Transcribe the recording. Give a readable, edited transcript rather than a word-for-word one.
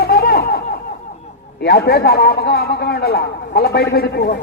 బాబు. Yeah face ఆ అమ్మకం అమ్మకమే ఉండాల, మళ్ళీ బయటకు పోయి తిప్పు.